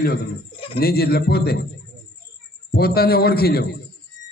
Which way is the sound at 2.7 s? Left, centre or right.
Left.